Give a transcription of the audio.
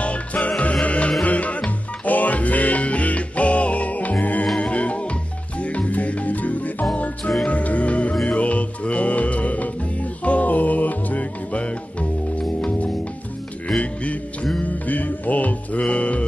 Altar, or take me home. Take me to the altar, or take me back home. Take me to the altar.